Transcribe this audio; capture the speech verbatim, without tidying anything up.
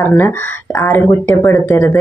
പറഞ്ഞ് ആരും കുറ്റപ്പെടുത്തരുത്.